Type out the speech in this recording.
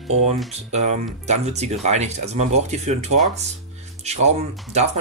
Und dann wird sie gereinigt. Also man braucht hierfür einen Torx. Schrauben darf man